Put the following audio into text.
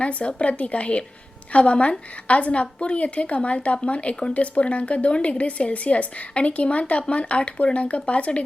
प्रतीक आहे. हवामान. आज नागपूर येथे कमाल तापमान 29.2 डिग्री सेल्सिअस आणि किमान तापमान 8.5 डिग्री.